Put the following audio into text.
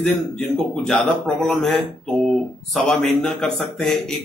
दिन जिनको कुछ ज्यादा प्रॉब्लम है तो 1.25 महीना कर सकते हैं।